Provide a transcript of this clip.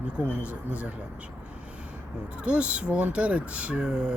Нікому не заглянеш. От. Хтось волонтерить.